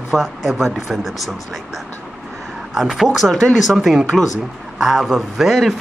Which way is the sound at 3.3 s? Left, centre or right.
Centre.